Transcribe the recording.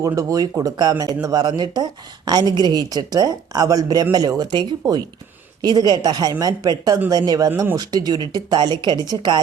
കൊണ്ടുപോയി കൊടുക്കാമെന്ന് പറഞ്ഞിട്ട് അനുഗ്രഹിച്ചിട്ട് അവൾ ബ്രഹ്മലോകത്തേക്ക് പോയി. ഇത് കേട്ട ഹനുമാൻ പെട്ടെന്ന് തന്നെ വന്ന് മുഷ്ടി ചുരുട്ടി തലയ്ക്കടിച്ച്.